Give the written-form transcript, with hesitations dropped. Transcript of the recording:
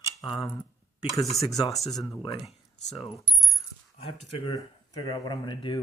because this exhaust is in the way. So I have to figure out what I'm going to do.